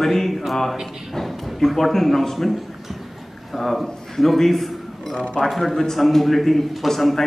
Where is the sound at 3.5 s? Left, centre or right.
Centre.